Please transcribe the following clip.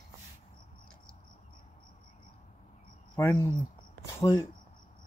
Find.